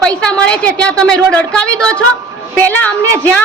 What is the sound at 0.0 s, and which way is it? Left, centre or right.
A woman's voice, centre.